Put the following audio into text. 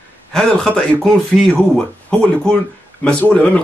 هذا الخطأ يكون فيه هو اللي يكون مسؤول أمام.